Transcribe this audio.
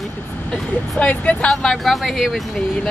So it's good to have my brother here with me.